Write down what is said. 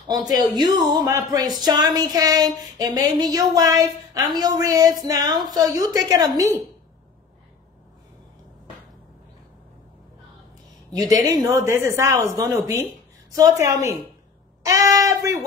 Until you, my Prince Charming, came and made me your wife. I'm your ribs now, so you take care of me. You didn't know this is how I was going to be? So tell me, every